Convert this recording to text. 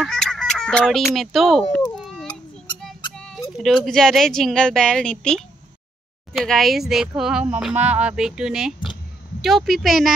दौड़ी में तो। रुक जा रे जिंगल बैल नीति। तो गाइस देखो मम्मा और बेटू ने टोपी पहना।